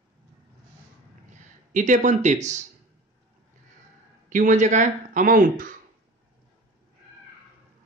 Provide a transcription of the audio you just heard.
इथे पण तेच. क्यू म्हणजे काय? अमाऊंट.